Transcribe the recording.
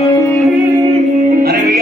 अरे।